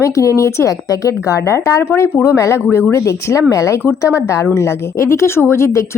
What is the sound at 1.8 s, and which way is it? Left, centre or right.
A woman's voice, left.